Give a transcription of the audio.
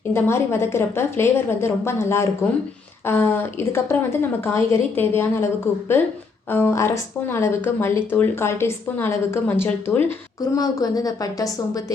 இந்த மாதிரி வதக்கிறப்ப ஃப்ளேவர் வந்து ரொம்ப நல்லாயிருக்கும். இதுக்கப்புறம் வந்து நம்ம காய்கறி தேவையான அளவுக்கு உப்பு, அரை ஸ்பூன் அளவுக்கு மல்லித்தூள், 1/4 டீஸ்பூன் அளவுக்கு மஞ்சள் தூள். குருமாவுக்கு வந்து இந்த பட்டை, சோம்பு,